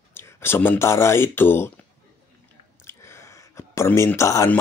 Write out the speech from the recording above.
Sementara itu, permintaan